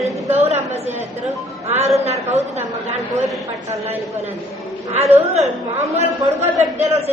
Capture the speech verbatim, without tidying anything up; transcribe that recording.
గౌరమ్మ చేస్తారు, ఆరున్నరకు అవుతుందమ్మ కానీ కోపి పట్టాలి అనుకోనాను. వాళ్ళు మామూలు పడుకోబెట్టి.